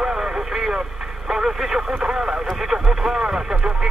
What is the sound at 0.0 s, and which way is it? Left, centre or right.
Vehicle, right.